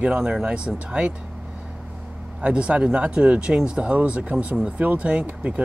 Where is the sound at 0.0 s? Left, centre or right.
Centre.